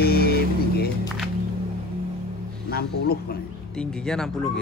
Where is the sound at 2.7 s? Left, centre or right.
Left.